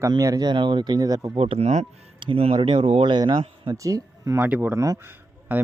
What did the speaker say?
கம்மியாக இருந்துச்சு, அதனால் ஒரு கிழிஞ்ச தர்ப்பை போட்டிருந்தோம். இன்னும் மறுபடியும் ஒரு ஓலை எதனா வச்சு மாட்டி போடணும். அதே.